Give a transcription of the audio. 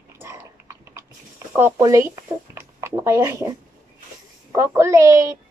Cocolate? Ano kaya yan? Cocolate!